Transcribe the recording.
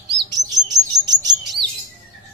(no speech)